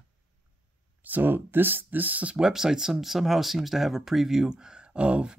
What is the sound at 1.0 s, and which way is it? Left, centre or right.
Speech, right.